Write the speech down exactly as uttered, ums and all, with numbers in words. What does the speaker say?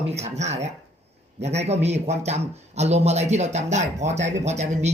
มีขันธ์ห้าแล้ว ยังไงก็มีความจำอารมณ์อะไรที่เราจำได้ พอใจไม่พอใจมันมี